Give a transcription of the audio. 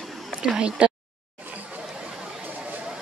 Cho hãy.